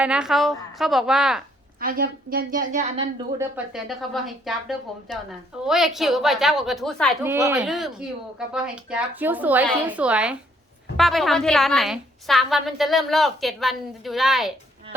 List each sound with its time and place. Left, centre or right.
0.0 s a woman's voice: centre
1.8 s a woman's voice: right
3.3 s a woman's voice: centre